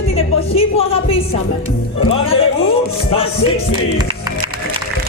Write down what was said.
Την εποχή που αγαπήσαμε. Ραντεβού στα 60s!